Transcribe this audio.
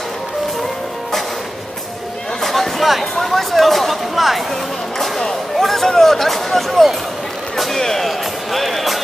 Butterfly. 끌고 있어요. Butterfly. 오른손으로 다리 뜯어주고.